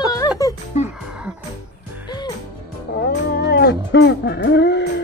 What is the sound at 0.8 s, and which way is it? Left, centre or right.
Music, left.